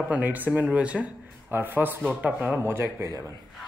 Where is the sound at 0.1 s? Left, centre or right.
Right.